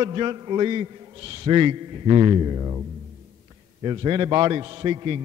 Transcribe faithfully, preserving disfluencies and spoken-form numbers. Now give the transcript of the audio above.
Diligently seek him. Is anybody seeking?